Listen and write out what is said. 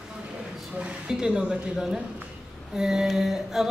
Tê nobetê de ne. Ev.